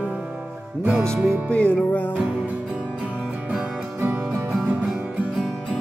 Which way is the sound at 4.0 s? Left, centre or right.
Right.